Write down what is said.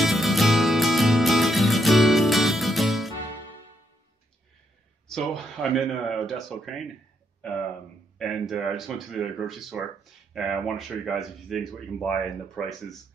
So I'm in Odessa, Ukraine, and I just went to the grocery store, and I want to show you guys a few things, what you can buy and the prices.